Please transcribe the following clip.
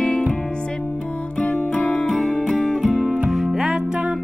C'est pour de bon. La